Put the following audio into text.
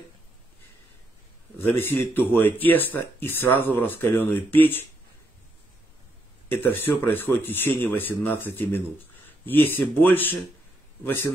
Замесили тугое тесто и сразу в раскаленную печь. Это все происходит в течение 18 минут. Если больше 18